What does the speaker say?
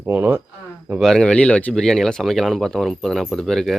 போகணும். பாருங்கள், வெளியில் வச்சு பிரியாணியெல்லாம் சமைக்கலாம்னு பார்த்தோம் ஒரு 30-40 பேருக்கு.